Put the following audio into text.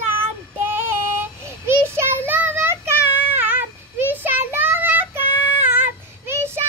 Someday we shall overcome, we shall overcome, we shall.